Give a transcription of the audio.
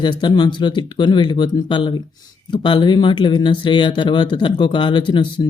చేస్తాను మనసులో తిట్టుకొని వెళ్ళిపోతుంది పల్లవి. ఇంకా పల్లవి మాటలు విన్న శ్రేయ తర్వాత తనకు ఒక ఆలోచన వస్తుంది.